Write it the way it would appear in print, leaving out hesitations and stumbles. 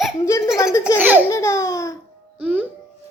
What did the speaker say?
இங்கேருந்து வந்துச்சு. அது என்னடா? ம்.